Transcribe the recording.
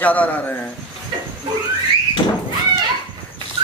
ज़्यादा रह रहे हैं।